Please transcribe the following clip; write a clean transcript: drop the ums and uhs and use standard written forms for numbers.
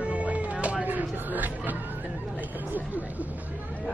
Don't know why. And I don't want to touch his little skin. He's gonna be like upset. Like.